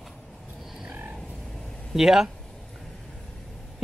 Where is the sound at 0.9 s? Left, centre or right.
Right.